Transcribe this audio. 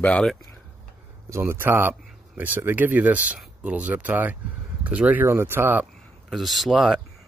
About it is on the top. They said they give you this little zip tie because right here on the top there's a slot.